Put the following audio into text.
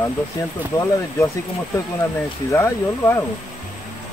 Dan $200, yo así como estoy con la necesidad, yo lo hago.